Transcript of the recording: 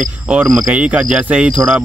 और मकई का जैसे ही थोड़ा।